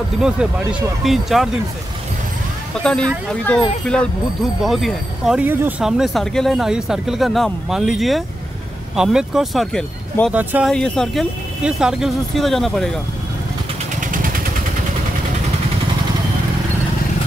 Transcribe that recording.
दिनों से बारिश हुआ, 3-4 दिन से, पता नहीं अभी तो फिलहाल बहुत धूप बहुत ही है। और ये जो सामने सर्कल है ना, ये सर्कल का नाम मान लीजिए अम्बेडकर सर्कल, बहुत अच्छा है ये सर्कल। ये सर्कल से सीधा जाना पड़ेगा।